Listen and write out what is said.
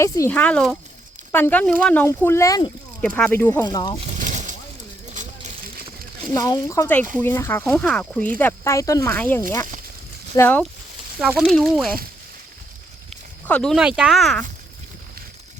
4-5 โล ปันก็นึกว่าน้องพูดเล่น เดี๋ยวพาไปดูของน้อง น้องเข้าใจคุยนะคะ เขาหาคุยแบบใต้ต้นไม้อย่างเงี้ย แล้วเราก็ไม่รู้ไง ขอดูหน่อยจ้า